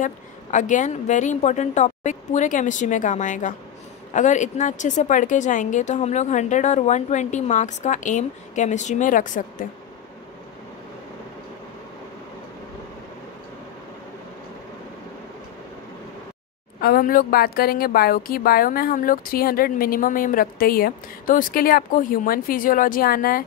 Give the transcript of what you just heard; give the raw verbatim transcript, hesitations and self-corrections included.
Again very important topic, पूरे chemistry में काम आएगा। अगर इतना अच्छे से पढ़ के जाएंगे तो हम लोग हंड्रेड और one twenty marks का एम केमिस्ट्री में रख सकते हैं। अब हम लोग बात करेंगे बायो की। बायो में हम लोग three hundred minimum M रखते ही है, तो उसके लिए आपको ह्यूमन फिजियोलॉजी आना है।